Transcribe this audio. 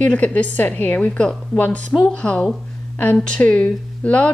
You look at this set here, we've got one small hole and two large.